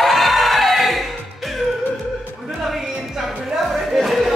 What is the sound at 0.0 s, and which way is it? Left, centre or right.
Music, centre.